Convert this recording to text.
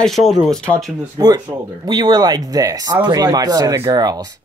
My shoulder was touching this girl's shoulder. We were like this, pretty much, to the girls.